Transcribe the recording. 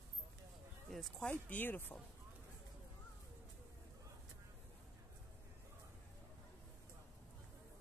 It is quite beautiful.